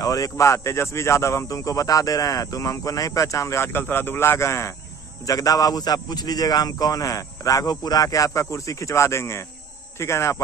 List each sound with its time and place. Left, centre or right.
0.0 s a man's voice: left
5.2 s a man's voice: left